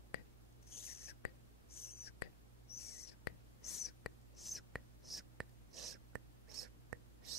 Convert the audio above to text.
Sk, sk, sk, sk, sk, sk, sk, sk.